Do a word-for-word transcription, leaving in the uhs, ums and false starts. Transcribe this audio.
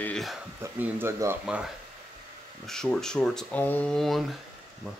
That means I got my, my short shorts on, my